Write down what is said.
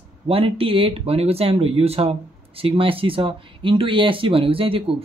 188 भनेको चाहिँ हाम्रो यो छ, सिग्मा एससी छ, इन्टु एएससी भनेको चाहिँ त्यो।